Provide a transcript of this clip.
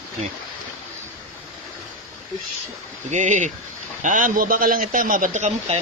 Sige. Bumaba ka lang ita, mabanta ka mo. Kaya.